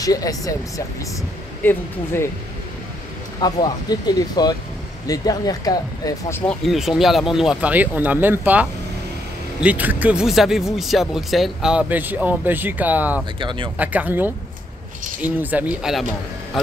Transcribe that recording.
GSM Service. Et vous pouvez avoir des téléphones. Les dernières cas, franchement, ils nous ont mis à l'amende, nous à Paris. On n'a même pas les trucs que vous avez, vous, ici à Bruxelles, en Belgique, à Quaregnon. À Quaregnon. Il nous a mis à l'amende.